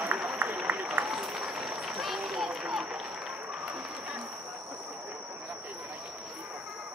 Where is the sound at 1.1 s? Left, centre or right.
Centre.